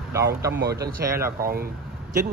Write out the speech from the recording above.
Đầu 110 trên xe là còn.